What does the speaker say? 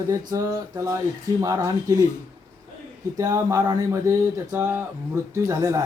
मध्येच त्याला इतकी मारहाण केली की त्या मारहाणीमध्ये त्याचा मृत्यू झालेला आहे.